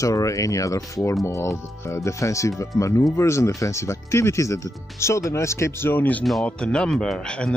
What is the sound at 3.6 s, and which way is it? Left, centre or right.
Speech, left.